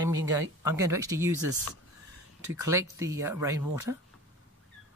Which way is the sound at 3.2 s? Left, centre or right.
Centre.